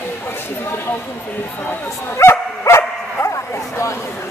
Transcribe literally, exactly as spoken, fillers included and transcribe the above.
If you could hold him for me for like the.